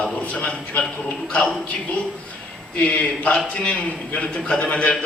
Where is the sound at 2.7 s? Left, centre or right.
Left.